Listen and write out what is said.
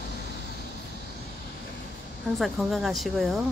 항상 건강하시고요.